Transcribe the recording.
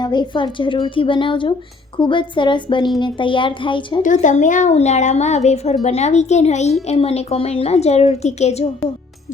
Wafer જરૂરથી બનાવજો, ખૂબ જ સરસ બનીને તૈયાર થાય છે. તો તમે આ ઉનાળામાં આ વેફર બનાવી કે નહીં એ મને કોમેન્ટમાં જરૂરથી કહેજો.